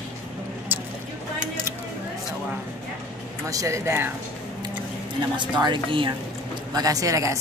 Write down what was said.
So I'm gonna shut it down. And I'm gonna start again. Like I said, I got